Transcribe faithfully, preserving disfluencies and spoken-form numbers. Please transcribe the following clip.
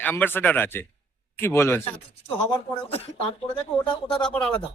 Ambassador আছে, কি বলবেন? এত কিছু হওয়ার পরে তারপরে দেখো ওটা ওটা ব্যাপার আলাদা।